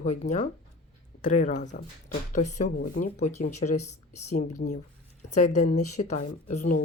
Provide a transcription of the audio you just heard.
Дня три рази. Тобто сьогодні, потім через 7 днів. Цей день не вважаємо. Знову.